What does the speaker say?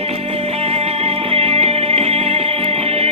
(no speech)